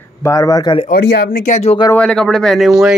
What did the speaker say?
बार बार काले। और ये आपने क्या जोकर वाले कपड़े पहने हुए हैं?